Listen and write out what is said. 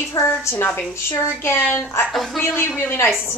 Her to not being sure again. Really, really nice. It's